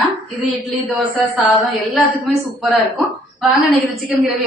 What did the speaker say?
இது இட்லி, தோசை, சாதம் எல்லாத்துக்குமே சூப்பரா இருக்கும். வாங்க இன்னைக்கு இந்த சிக்கன் கிரேவி.